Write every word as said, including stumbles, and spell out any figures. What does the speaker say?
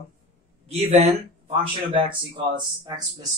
Given function of x equals x plus